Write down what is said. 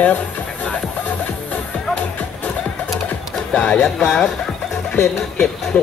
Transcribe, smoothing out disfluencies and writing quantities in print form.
ครับ จ่ายยัดมาครับ เป็นเก็บลง